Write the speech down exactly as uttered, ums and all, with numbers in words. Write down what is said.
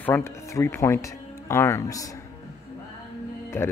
Front three-point arms. That